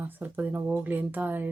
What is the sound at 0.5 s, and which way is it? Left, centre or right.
Speech, right.